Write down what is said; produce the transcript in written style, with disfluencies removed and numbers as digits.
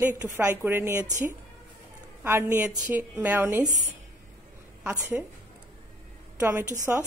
একটু ফ্রাই করে নিয়েছি। আর নিয়েছি মেয়োনিজ আছে, টমেটো সস।